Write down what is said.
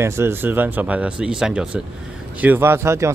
44分，所排的是139次。首发车。